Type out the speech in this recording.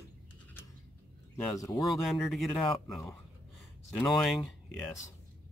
Now, is it a world ender to get it out? No. Is it annoying? Yes.